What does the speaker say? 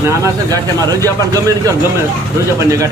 અને આમાં છે ગાંઠિયામાં રજિયા પાન ગમે ને કયો, ગમે રજિયા પાનની.